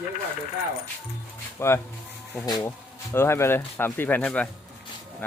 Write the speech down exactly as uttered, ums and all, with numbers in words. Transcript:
เยอะกว่าเบอร์เก้าอ่ะ ไปโอ้โห เออให้ไปเลยสามสี่แผ่นให้ไป